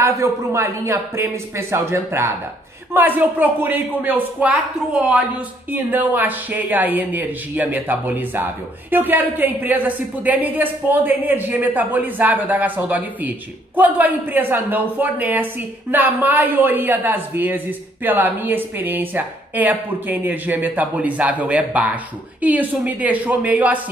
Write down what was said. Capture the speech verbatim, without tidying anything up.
Para uma linha prêmio especial de entrada. Mas eu procurei com meus quatro olhos e não achei a energia metabolizável. Eu quero que a empresa, se puder, me responda a energia metabolizável da ração Dog Fit. Quando a empresa não fornece, na maioria das vezes, pela minha experiência, é porque a energia metabolizável é baixo. E isso me deixou meio assim.